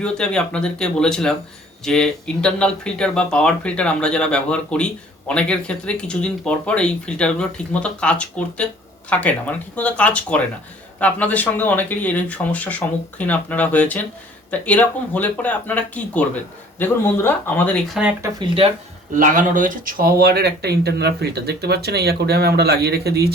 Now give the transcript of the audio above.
ভিডিওতে আমি আপনাদেরকে বলেছিলাম যে ইন্টারনাল ফিল্টার বা পাওয়ার ফিল্টার আমরা যারা ব্যবহার করি, অনেকের ক্ষেত্রে কিছুদিন পর পর এই ফিল্টারগুলো ঠিকমতো কাজ করতে থাকে না, মানে ঠিকমতো কাজ করে না। তা আপনাদের সঙ্গে অনেকেরই এরকম সমস্যার সম্মুখীন আপনারা হয়েছেন। তা এরকম হলে পরে আপনারা কি করবেন? দেখুন বন্ধুরা, আমাদের এখানে একটা ফিল্টার লাগানো রয়েছে, 6 ওয়াটের একটা ইন্টারনাল ফিল্টার দেখতে পাচ্ছেন, এই অ্যাকোয়ারিয়ামে আমরা লাগিয়ে রেখে দিয়েছি।